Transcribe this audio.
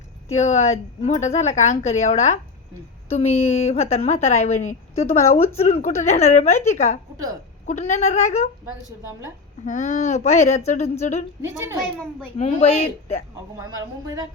त्यो मोठा झाला का अंकल एवढा, तुम्ही होता ना म्हातारा आहे म्हणे, तो तुम्हाला उचलून कुठं नेणार आहे माहिती का? कुठं? कुठं नेणार राग? बागेश्वर धामला. हा, पायऱ्या चढून चढून. नीचे. मुंबई, मुंबई. मुंबईत. अगं माय, मला मुंबई दाखव.